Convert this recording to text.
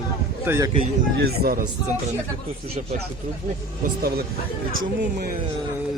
Те, яке є зараз центральний вхід, ось вже першу трубу поставили. Чому ми